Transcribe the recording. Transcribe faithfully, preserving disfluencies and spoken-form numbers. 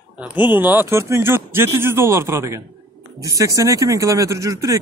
Бул унаа төрт миң жети жүз доллар турат экен. Жүз сексен эки миң километр жүрүптүр.